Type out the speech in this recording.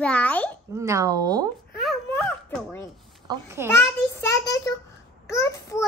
Right? No. I want to it. Okay. Daddy said it's good for.